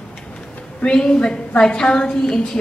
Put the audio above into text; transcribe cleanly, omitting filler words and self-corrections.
Bring vitality into